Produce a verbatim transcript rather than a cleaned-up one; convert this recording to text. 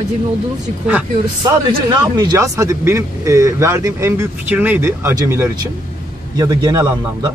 Acemi olduğumuz için korkuyoruz. Sadece ne yapmayacağız? Hadi benim e, verdiğim en büyük fikir neydi acemiler için? Ya da genel anlamda.